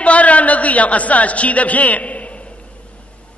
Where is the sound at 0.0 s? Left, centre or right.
Left.